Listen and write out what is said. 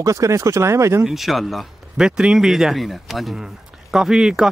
Focus करें, इसको चलाएं भाईजान। इंशाअल्लाह। बेहतरीन बीज है। बेहतरीन है, हाँ जी। काफ़ी।